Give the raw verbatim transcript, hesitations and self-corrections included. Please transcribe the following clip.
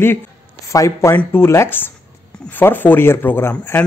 five point two lakhs for four year program. And